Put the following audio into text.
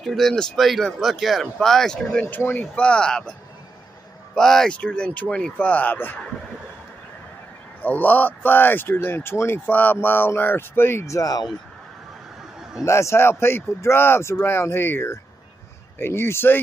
Than the speed limit. Look at them. Faster than 25. Faster than 25. A lot faster than a 25 mile an hour speed zone. And that's how people drives around here. And you see